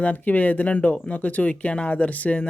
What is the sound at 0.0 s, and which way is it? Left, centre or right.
Speech, left.